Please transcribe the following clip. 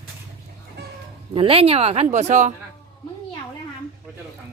นั่นแหละเนี่ยว่าคันบ่ซอ มึงเหี่ยวเลยฮะ